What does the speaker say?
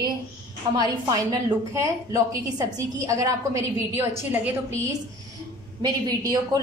ये हमारी final look है लौकी की सब्ज़ी की। अगर आपको मेरी वीडियो अच्छी लगे तो प्लीज़ मेरी वीडियो को।